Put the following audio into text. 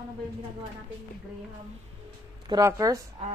Ano ba yung ginagawa natin, Graham? Crackers?